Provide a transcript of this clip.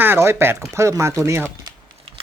508 ก็เพิ่มมาตัวนี้ครับ